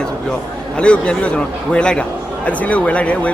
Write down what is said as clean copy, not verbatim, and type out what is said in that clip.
ဆိုပြီးတော့ဒါလေးကိုပြန်ပြီးတော့ကျွန်တော်ဝယ်လိုက်တာ။အဲ့သီချင်းလေးကိုဝယ်လိုက်တယ်ဝယ်။